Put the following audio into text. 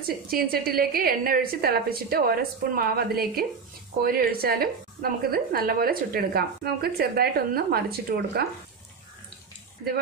ചീനച്ചട്ടിയിലേക്ക് എണ്ണ ഒഴിച്ച് തിളപ്പിച്ചിട്ട് ഓരോ സ്പൂൺ മാവ് അതിലേക്ക് കോരി ഒഴിച്ചാലും നമുക്കിത് നല്ലപോലെ ചുട്ടെടുക്കാം. നമുക്ക് ചെറുതായിട്ടൊന്ന് മറിച്ചിട്ട് കൊടുക്കാം. ഇതുപോലെ.